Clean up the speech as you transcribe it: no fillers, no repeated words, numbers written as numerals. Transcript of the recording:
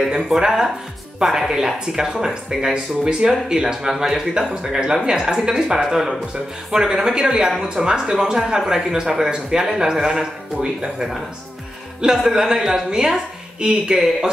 Temporada para que las chicas jóvenes tengáis su visión y las más mayorcitas pues tengáis las mías. Así tenéis para todos los gustos. Bueno, que no me quiero liar mucho más, que os vamos a dejar por aquí nuestras redes sociales, las de Dana, uy, las de Dana y las mías, y que os